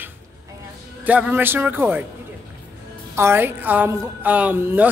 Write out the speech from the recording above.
Do I have permission to record? You do. All right. No.